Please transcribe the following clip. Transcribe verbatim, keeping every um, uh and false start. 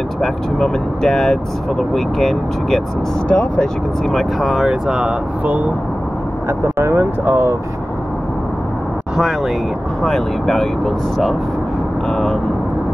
Back to mum and dad's for the weekend to get some stuff. As you can see, my car is uh, full at the moment of highly, highly valuable stuff. Um,